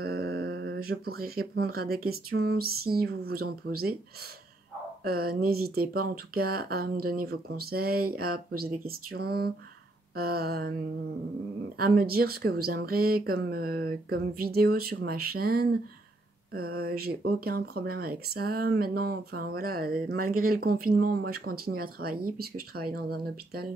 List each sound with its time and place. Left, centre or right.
0.0 s mantra: right
1.5 s speech: right
5.0 s speech: right
11.8 s speech: right